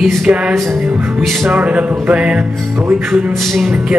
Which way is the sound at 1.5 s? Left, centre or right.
Right.